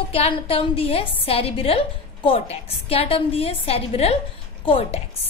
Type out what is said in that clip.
क्या टर्म दी है? Cerebral cortex. क्या टर्म दी है? Cerebral cortex.